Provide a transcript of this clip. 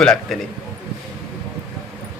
लागतले.